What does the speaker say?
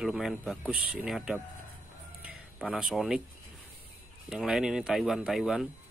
Lumayan bagus. Ini ada Panasonic. Yang lain ini Taiwan.